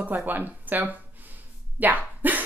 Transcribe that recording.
Look like one. So yeah.